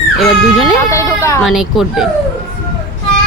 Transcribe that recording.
এবার দুজনে মানে করবে।